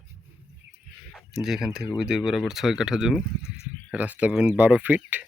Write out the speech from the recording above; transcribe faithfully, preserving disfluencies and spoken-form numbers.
যেখান থেকে ওই দিকে বরাবর ছয় কাঠা জমি, রাস্তা পাবেন বারো ফিট।